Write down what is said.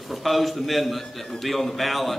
Proposed amendment that will be on the ballot.